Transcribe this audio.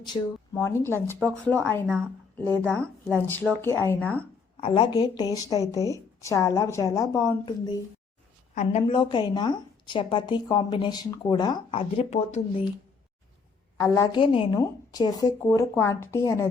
Morning lunch బాక్స్లో అయినా లేదా లంచ్లోకి అయినా అలాగే టేస్ట్ అయితే చాలా చాలా బాగుంటుంది. అన్నంలోకైనా చపాతీ కాంబినేషన్ కూడా అదిరిపోతుంది. అలాగే నేను చేసే కూర క్వాంటిటీ అనేది.